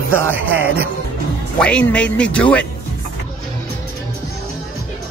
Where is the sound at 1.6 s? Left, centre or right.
Centre.